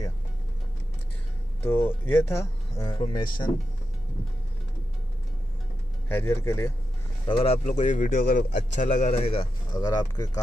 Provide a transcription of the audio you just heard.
तो ये था इंफॉर्मेशन हैरियर के लिए। तो अगर आप लोग को ये वीडियो अगर अच्छा लगा रहेगा, अगर आपके काम।